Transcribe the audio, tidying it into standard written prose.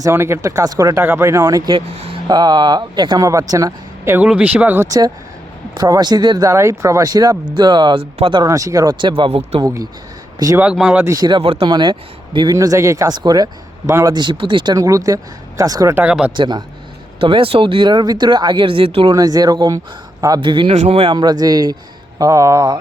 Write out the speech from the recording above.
অনেকে একটা কাজ করে টাকা পায় না, অনেকে একামা পাচ্ছে না। এগুলো বেশিরভাগ হচ্ছে প্রবাসীদের দ্বারাই প্রবাসীরা প্রতারণার শিকার হচ্ছে বা ভুক্তভোগী। বেশিরভাগ বাংলাদেশিরা বর্তমানে বিভিন্ন জায়গায় কাজ করে, বাংলাদেশি প্রতিষ্ঠানগুলোতে কাজ করে টাকা পাচ্ছে না। তবে সৌদি আরবের ভিতরে আগের যে তুলনায় যেরকম বিভিন্ন সময় আমরা যে।